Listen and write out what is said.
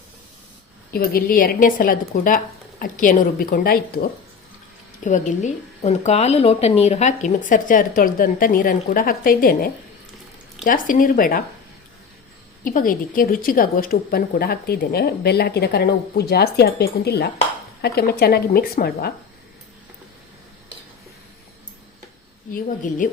ಇವಾಗ ಇಲ್ಲಿ ಎರಡನೇ ಸಲದ್ದು ಕೂಡ ಅಕ್ಕಿಯನ್ನು ರುಬ್ಬಿಕೊಂಡಾಯಿತು. ಇವಾಗ ಇಲ್ಲಿ ಒಂದು ಕಾಲು ಲೋಟ ನೀರು ಹಾಕಿ ಮಿಕ್ಸರ್ ಜಾರ್ ತೊಳೆದಂಥ ನೀರನ್ನು ಕೂಡ ಹಾಕ್ತಾ ಇದ್ದೇನೆ. ಜಾಸ್ತಿ ನೀರು ಬೇಡ. ಇವಾಗ ಇದಕ್ಕೆ ರುಚಿಗಾಗುವಷ್ಟು ಉಪ್ಪನ್ನು ಕೂಡ ಹಾಕ್ತಿದ್ದೇನೆ. ಬೆಲ್ಲ ಹಾಕಿದ ಕಾರಣ ಉಪ್ಪು ಜಾಸ್ತಿ ಹಾಕಬೇಕು ಅಂತಿಲ್ಲ. ಹಾಕಿ ಒಮ್ಮೆ ಚೆನ್ನಾಗಿ ಮಿಕ್ಸ್ ಮಾಡುವ. ಇವಾಗ ಇಲ್ಲಿ.